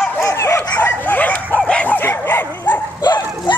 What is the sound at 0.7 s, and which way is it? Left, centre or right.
Bow-wow, left.